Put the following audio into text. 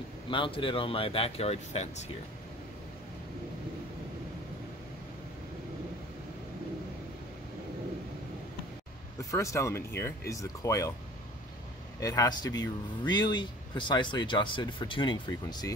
Mounted it on my backyard fence here. The first element here is the coil. It has to be really precisely adjusted for tuning frequency.